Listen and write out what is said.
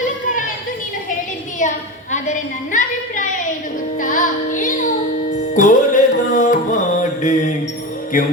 ಅನುಕೂಲಕರ ಎಂದು ನೀನು ಹೇಳಿದ್ದೀಯ. ಆದರೆ ನನ್ನ ಅಭಿಪ್ರಾಯ ಏನು ಗೊತ್ತಾ? ಏನು? ಕೋಲೆದ ಪಾಡೆ.